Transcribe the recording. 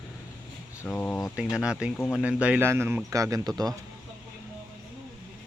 So tingnan natin kung ano yung dahilan na magkaganto to.